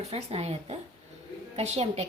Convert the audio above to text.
Friends, ನಾನು ಇವತ್ತು ಕಶಿ ಅಮಟೆ.